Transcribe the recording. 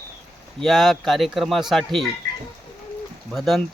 या कार्यक्रमासाठी भदंत.